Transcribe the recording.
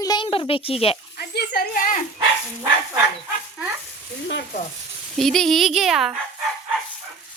Line ಬರ್ಬೇಕು ಹೀಗೆ. ಅಜ್ಜಿ, ಸರಿಯಾ? ಇದು ಹೀಗೆಯಾ?